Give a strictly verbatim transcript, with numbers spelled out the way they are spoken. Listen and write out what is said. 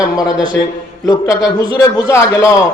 আমার দেশে। লোকটাকে হুজুরে বোঝা গেল।